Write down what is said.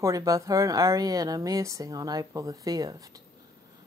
Reported both her and Ariana missing on April the 5th.